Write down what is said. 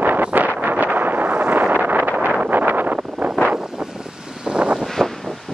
(no speech)